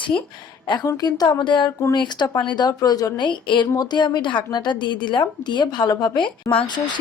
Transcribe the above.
এখন কিন্তু আমাদের আর কোনো এক্সট্রা পানি দেওয়ার প্রয়োজন নেই। এর মধ্যে আমি ঢাকনাটা দিয়ে দিলাম, দিয়ে ভালোভাবে মাংস।